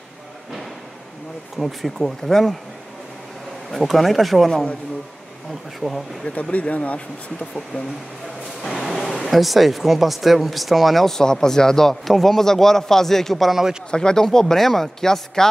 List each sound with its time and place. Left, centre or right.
1.6 s speech: centre
3.7 s speech: centre
5.8 s speech: centre
6.2 s speech: left
8.6 s a sound: centre
9.2 s speech: centre
11.1 s speech: centre
13.8 s speech: left